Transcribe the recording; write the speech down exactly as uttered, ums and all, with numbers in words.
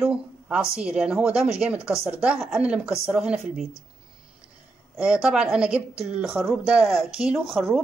عصير، يعني هو ده مش جاي متكسر، ده أنا اللي مكسراه هنا في البيت. آه طبعا أنا جبت الخروب ده كيلو خروب.